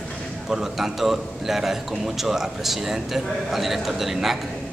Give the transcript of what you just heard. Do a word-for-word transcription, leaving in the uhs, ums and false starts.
Por lo tanto, le agradezco mucho al presidente, al director del I N A C.